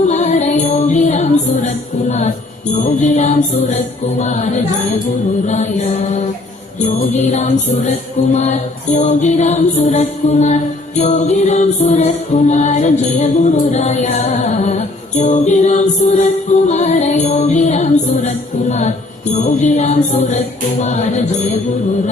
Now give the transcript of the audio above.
Kumar Yogi Ram Surat Kumar, Yogi Ram Surat Kumar Jaya Guru Raya. Yogi Ram Surat Kumar, Yogi Ram Surat Kumar, Yogi Ram Surat Kumar Jaya Guru Raya. Yogi Ram Surat Kumar, Yogi Ram Surat Kumar, Yogi Ram Surat Kumar Jaya Guru.